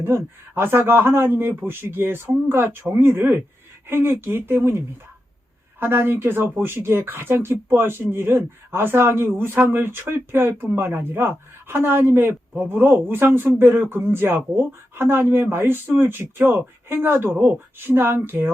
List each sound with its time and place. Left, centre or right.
0.0 s speech: right
5.8 s speech: right